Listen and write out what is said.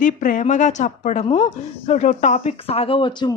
ప్రేమగా చెప్పడము టాపిక్ సాగవచ్చు.